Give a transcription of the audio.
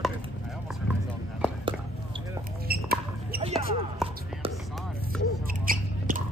I almost hurt myself now that I did not. Damn sun. It's so hard.